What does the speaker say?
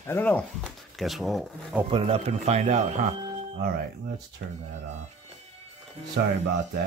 I don't know. Guess we'll open it up and find out, huh? All right, let's turn that off. Sorry about that.